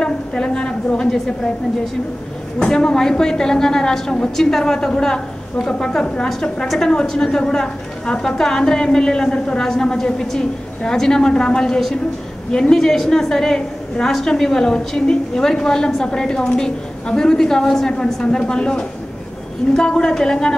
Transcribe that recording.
తెలంగాణకు ద్రోహం చేసే ప్రయత్నం చేసిండ్రు. ఉద్యమం అయిపోయి తెలంగాణ రాష్ట్రం వచ్చిన తర్వాత కూడా ఒక పక్క రాష్ట్ర ప్రకటన వచ్చినాక కూడా ఆ పక్క ఆంధ్ర ఎమ్మెల్యేలందరితో రాజీనామా చేపించి రాజీనామా డ్రామాలు చేసిండ్రు. ఎన్ని చేసినా సరే రాష్ట్రం ఇవాళ వచ్చింది. ఎవరికి వాళ్ళం సపరేట్గా ఉండి అభివృద్ధి కావాల్సినటువంటి సందర్భంలో ఇంకా కూడా తెలంగాణ.